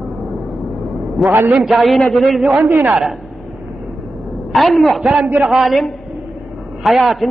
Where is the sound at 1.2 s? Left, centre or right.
Centre.